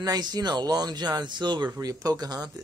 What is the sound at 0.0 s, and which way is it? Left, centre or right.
Speech, right.